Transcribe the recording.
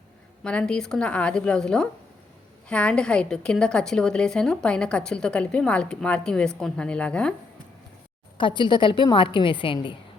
మనం తీసుకున్న ఆది బ్లౌజ్లో హ్యాండ్ హైట్ కింద ఖర్చులు వదిలేసాను, పైన ఖర్చులతో కలిపి మార్కింగ్ వేసుకుంటున్నాను. ఇలాగా ఖర్చులతో కలిపి మార్కింగ్ వేసేయండి.